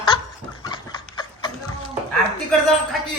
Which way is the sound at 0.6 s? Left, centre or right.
Centre.